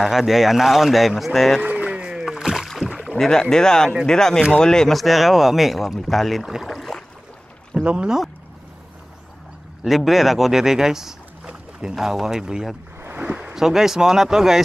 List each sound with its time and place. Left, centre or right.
0.0 s speech: centre
1.6 s rowboat: right
1.9 s rowboat: centre
3.2 s speech: centre
4.9 s speech: centre
6.6 s boat: centre
7.8 s speech: right
9.8 s speech: centre
13.1 s boat: right
13.6 s speech: centre